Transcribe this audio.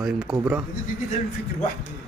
كوبرا. دي تعمل فيديو لوحده.